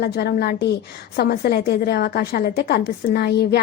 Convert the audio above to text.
జ్వరం లాంటి సమస్యలు అయితే ఎదురయ్యే అవకాశాలు అయితే కనిపిస్తున్నాయి.